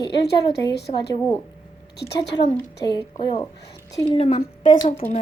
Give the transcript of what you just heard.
일자로 되어 있어가지고 기차처럼 되어 있고요. 트레일러만 빼서 보면.